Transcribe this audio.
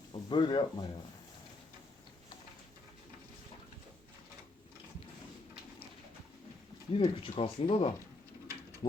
Böyle yapma ya. Yine küçük aslında da.